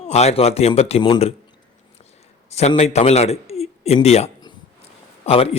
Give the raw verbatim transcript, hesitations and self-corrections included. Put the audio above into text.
ஆயிரத்தி தொள்ளாயிரத்தி எண்பத்தி மூன்று, சென்னை, தமிழ்நாடு, இந்தியா. அவர்.